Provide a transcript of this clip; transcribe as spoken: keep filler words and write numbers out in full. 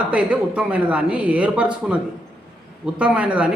అయితే ఉత్తమమైన దాన్ని ఏర్పరచుకున్నది, ఉత్తమమైన దాన్ని.